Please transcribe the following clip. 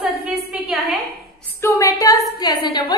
Surface पे क्या है? स्टोमेटास प्रेजेंट है।